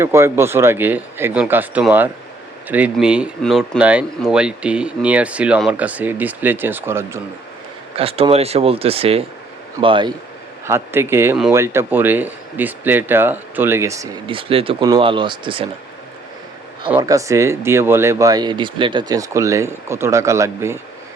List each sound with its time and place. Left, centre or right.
0.0 s speech: centre
7.9 s speech: right
10.7 s speech: centre
16.9 s speech: centre